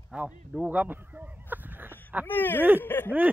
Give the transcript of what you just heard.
เอาดูครับ นี่